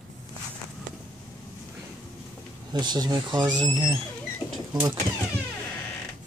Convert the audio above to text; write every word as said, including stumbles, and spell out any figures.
This is my closet in here. Take a look.